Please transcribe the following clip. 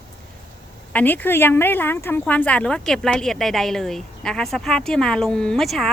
อันนี้คือยังไม่ได้ล้างทำความสะอาดหรือว่าเก็บรายละเอียดใด ๆ เลยนะคะ สภาพที่มาลงเมื่อเช้า